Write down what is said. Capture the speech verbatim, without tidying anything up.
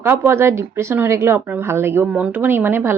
পোৱা যায়। ডিপ্ৰেশ্যন হৈ থাকিলেও আপোনাৰ ভাল লাগিব মনটো, মানে ইমানেই ভাল।